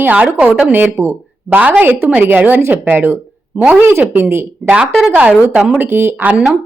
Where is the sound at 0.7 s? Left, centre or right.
Right.